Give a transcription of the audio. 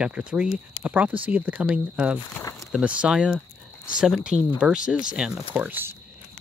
Chapter 3, a prophecy of the coming of the Messiah, 17 verses, and of course,